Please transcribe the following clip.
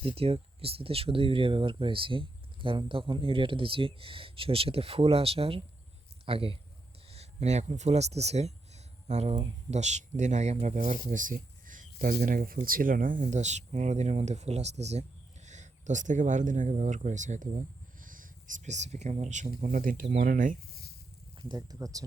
দ্বিতীয় কিস্তিতে শুধু ইউরিয়া ব্যবহার করেছি, কারণ তখন ইউরিয়াটা দিচ্ছি সরিষাতে ফুল আসার আগে, মানে এখন ফুল আসতেছে, আরও 10 দিন আগে আমরা ব্যবহার করেছি। 10 দিন আগে ফুল ছিল না, 10-15 দিনের মধ্যে ফুল আসতেছে। 10 থেকে 12 দিন আগে ব্যবহার করেছি হয়তো বা, স্পেসিফিক আমার সম্পূর্ণ দিনটা মনে নাই। দেখতে পাচ্ছেন।